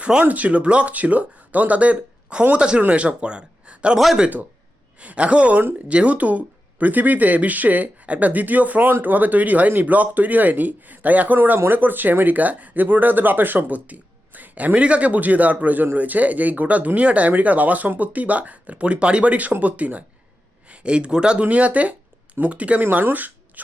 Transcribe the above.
Front ছিল, block ছিল, তখন তাদের ক্ষমতা ছিল না এসব করার, তারা ভয় পেত। এখন যেহেতু পৃথিবীতে, বিশ্বে একটা দ্বিতীয় ফ্রন্ট ওভাবে তৈরি হয়নি, ব্লক তৈরি হয়নি, তাই এখন ওরা মনে করছে আমেরিকা যে পুরোটা ওদের বাপের সম্পত্তি। আমেরিকাকে বুঝিয়ে দেওয়ার প্রয়োজন রয়েছে যে এই গোটা দুনিয়াটা আমেরিকার বাবার সম্পত্তি বা তার পারিবারিক সম্পত্তি নয়। এই গোটা দুনিয়াতে মুক্তিকামী মানুষ।